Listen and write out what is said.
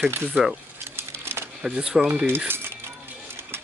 Check this out. I just found these.